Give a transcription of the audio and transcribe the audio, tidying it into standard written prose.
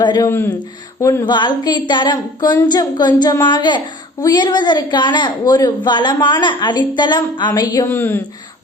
வரும். உன் வாழ்க்கை தரம் கொஞ்சம் கொஞ்சமாக உயர்வதற்கான ஒரு வளமான அடித்தளம் அமையும்.